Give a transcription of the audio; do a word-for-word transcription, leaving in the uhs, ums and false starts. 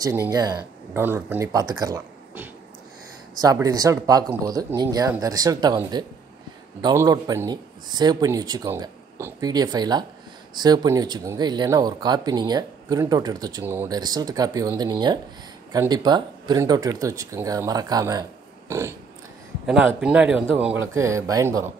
நீங்கள் டவுன்லோட் பண்ணி பார்த்துக்கிறலாம். ஸோ அப்படி ரிசல்ட் பார்க்கும்போது நீங்கள் அந்த ரிசல்ட்டை வந்து டவுன்லோட் பண்ணி சேவ் பண்ணி வச்சுக்கோங்க. பிடிஎஃப் ஃபைலாக சேவ் பண்ணி வச்சுக்கோங்க. இல்லைன்னா ஒரு காப்பி நீங்கள் பிரிண்ட் அவுட் எடுத்து வச்சுக்கோங்க. உங்களுடைய ரிசல்ட் காப்பியை வந்து நீங்கள் கண்டிப்பாக பிரிண்ட் அவுட் எடுத்து வச்சுக்கோங்க மறக்காமல். ஏன்னா அது பின்னாடி வந்து உங்களுக்கு பயன்பெறும்.